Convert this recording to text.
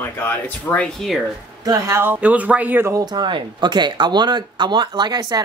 My God, it's right here. The hell? It was right here the whole time. Okay, like I said,